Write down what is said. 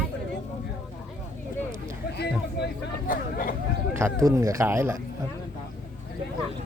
ขาดทุนก็ขายแหละครับ